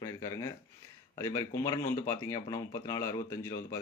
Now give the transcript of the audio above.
பண்ணியிருக்காருங்க. அதே மாதிரி குமரன் வந்து பார்த்தீங்க அப்படின்னா 34 65இல் வந்து.